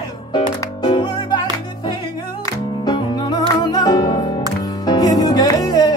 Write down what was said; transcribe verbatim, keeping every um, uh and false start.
Don't worry about anything. No, no, no, no. If you get.